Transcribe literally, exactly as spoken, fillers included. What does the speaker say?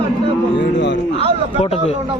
ఏడు ఆరు. పూటకు.